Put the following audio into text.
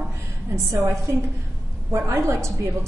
And so I think what I'd like to be able